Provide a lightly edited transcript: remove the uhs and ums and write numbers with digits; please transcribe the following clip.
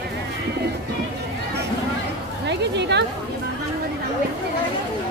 Lấy cái gì đó?